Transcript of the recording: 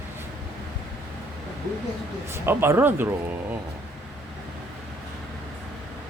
아, 말을 안 들어.